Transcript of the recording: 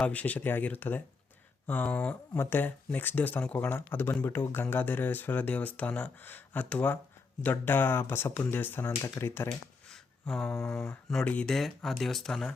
ವಿಶೇಷತೆಯಾಗಿರುತ್ತದೆ. ಮತ್ತು ನೆಕ್ಸ್ಟ್ ದೇವಸ್ಥಾನಕ್ಕೆ ಹೋಗೋಣ. ಅದು ಬಂದುಬಿಟ್ಟು ಗಂಗಾಧರೇಶ್ವರ ದೇವಸ್ಥಾನ ಅಥವಾ ದೊಡ್ಡ ಬಸಪ್ಪನ ದೇವಸ್ಥಾನ ಅಂತ ಕರೀತಾರೆ. ನೋಡಿ, ಇದೇ ಆ ದೇವಸ್ಥಾನ.